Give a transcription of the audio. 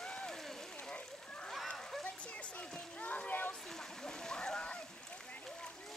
But seriously, Jamie, you will see my Ready?